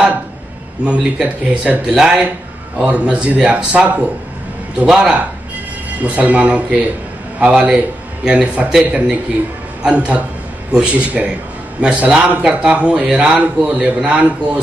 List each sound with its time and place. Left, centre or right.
0.8 s speech: centre